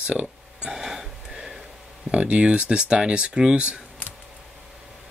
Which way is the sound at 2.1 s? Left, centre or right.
Right.